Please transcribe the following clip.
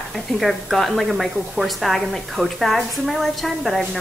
I think I've gotten like a Michael Kors bag and like Coach bags in my lifetime, but I've